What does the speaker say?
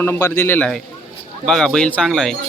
Number दिलेला आहे. बघा, बैल चांगला आहे.